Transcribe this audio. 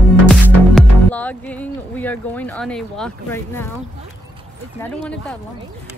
Vlogging. We are going on a walk right now. I don't want it that long.